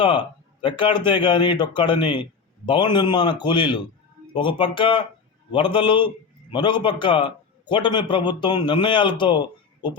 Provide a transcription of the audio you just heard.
రెక్కాడితే గాని డొక్కాడని భవన నిర్మాణ కూలీలు. ఒక పక్క వరదలు, మరొక పక్క కూటమి ప్రభుత్వం నిర్ణయాలతో.